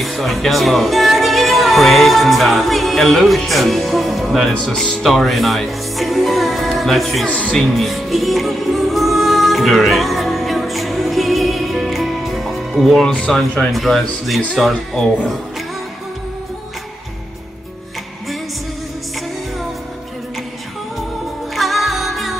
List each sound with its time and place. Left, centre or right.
0.0 s speech: centre
7.2 s music: left
7.5 s music: centre
13.0 s speech: centre
21.5 s music: centre